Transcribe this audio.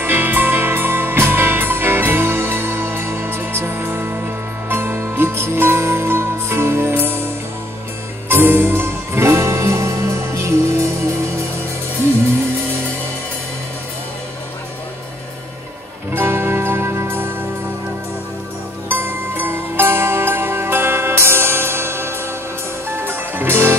In the dark, you can feel to breathe.